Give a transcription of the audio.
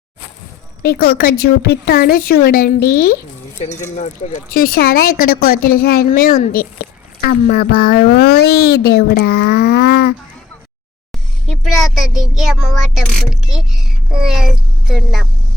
మీకు ఒక చూపిస్తాను చూడండి. చూసారా, ఇక్కడ కోతుల సైన్యమే ఉంది. అమ్మ బాబోయ్ దేవుడా. ఇప్పుడు అతను దిగి అమ్మవారి టెంపుల్కి వెళ్తున్నాం.